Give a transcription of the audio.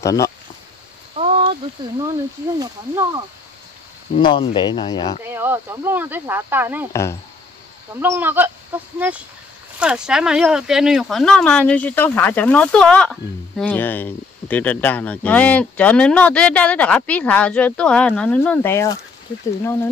Tao nó. Ô, từ từ nó chỉ có nhỏ nó. Non đấy này à. Đấy ờ, chấm lông nó tới lá ta này. Ờ. Chấm lông nó có sáng mà giờ tiền nó nhỏ nó mà nó chỉ tao lá cho nó to. Ừ. Từ đa đa nó. Cho nó tới đa tới cả bí lá rồi to nó non đấy ờ. Từ từ nó.